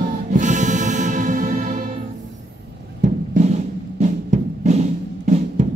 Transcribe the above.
(no speech)